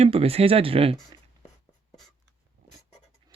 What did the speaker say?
표준법의 세 자리를.